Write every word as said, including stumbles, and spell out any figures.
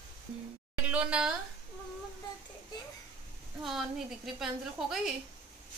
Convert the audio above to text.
लो ना। हाँ नहीं दिख रही, पेंसिल खो गई।